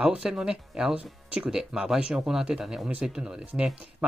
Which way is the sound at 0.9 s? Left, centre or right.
Right.